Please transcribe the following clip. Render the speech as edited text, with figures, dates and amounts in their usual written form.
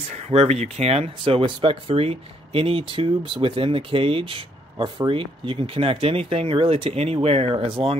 Wherever you can. So with Spec3, any tubes within the cage are free. You can connect anything really to anywhere as long